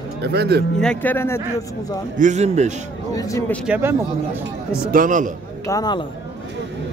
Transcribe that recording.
Efendim? İneklere ne diyorsunuz abi? 125. 125 gebe mi bunlar? Kısım. Danalı. Danalı.